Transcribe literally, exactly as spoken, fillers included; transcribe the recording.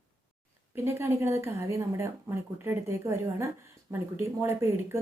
പിന്നെ കാണിക്കണത് കാവ്യ നമ്മുടെ മണിക്കുട്ടിയുടെ അടുത്തേക്ക് വരുവാണ്. മണിക്കുട്ടി മോളെ പേടിക്കും.